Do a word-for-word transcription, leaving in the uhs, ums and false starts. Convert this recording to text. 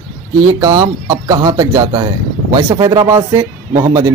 कि ये काम अब कहाँ तक जाता है। वॉइस ऑफ हैदराबाद से मोहम्मद।